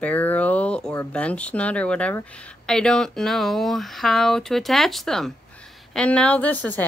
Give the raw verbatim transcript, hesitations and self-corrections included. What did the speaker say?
Barrel or Benchnut or whatever. I don't know how to attach them. And now this has happened.